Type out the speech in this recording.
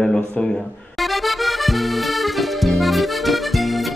Lost via.